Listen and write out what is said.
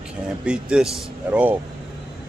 Can't beat this at all.